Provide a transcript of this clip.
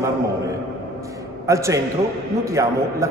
Marmoree. Al centro notiamo la